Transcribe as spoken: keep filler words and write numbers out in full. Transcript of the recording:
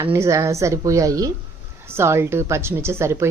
అన్నీ సరిపోయాయి. సాల్ట్, పచ్చిమిర్చి సరిపోయింది.